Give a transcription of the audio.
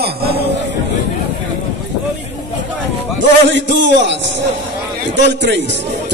Dole duas. Dole três.